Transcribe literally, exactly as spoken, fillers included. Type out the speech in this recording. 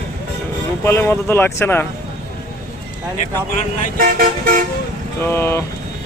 রূপালের মতো তো লাগছে না। তো।